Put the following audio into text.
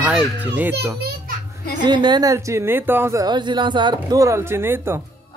Ay, el chinito. Sí, nena, el chinito. Hoy sí le vamos a dar duro al chinito.